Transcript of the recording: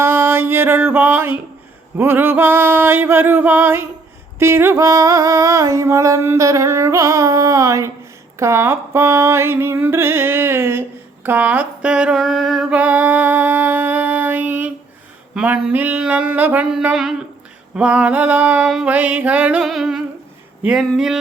அருள்வாய், குருவாய் வருவாய், திருவாய் மலர்ந்தருள்வாய், காப்பாய் நின்று காத்தருள்வாய். மண்ணில் நல்ல வண்ணம் வாழலாம் வைகளும் என்னில்.